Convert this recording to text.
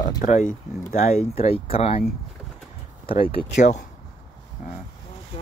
ត្រីដែងត្រីក្រាញ់ត្រីកញ្ចុះ។